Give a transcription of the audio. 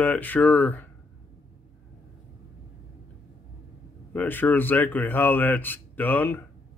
Not sure exactly how that's done.